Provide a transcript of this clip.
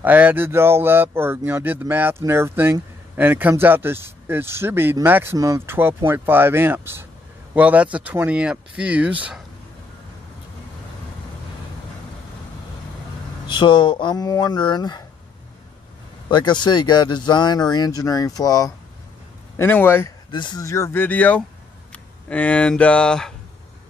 I added it all up, or you know, did the math and everything, and it comes out to, it should be maximum of 12.5 amps. Well, that's a 20 amp fuse. So I'm wondering, like I say, you got a design or engineering flaw. Anyway, this is your video, and